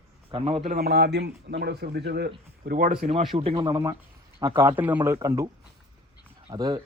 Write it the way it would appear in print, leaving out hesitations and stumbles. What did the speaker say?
കണ്ണവത്തിൽ നമ്മളാദ്യം ശ്രദ്ധിച്ചത് ഒരുപാട് സിനിമാ ഷൂട്ടിങ്ങുകൾ നടന്ന ആ കാട്ടിൽ നമ്മൾ കണ്ടു. അത്.